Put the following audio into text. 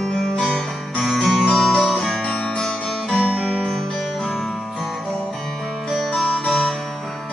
(no speech)